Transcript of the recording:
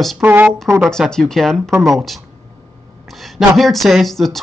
Pro products that you can promote. Now here it says the